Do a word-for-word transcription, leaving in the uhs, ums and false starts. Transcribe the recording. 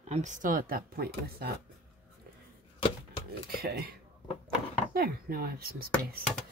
I'm still at that point with that. Okay. There, now I have some space.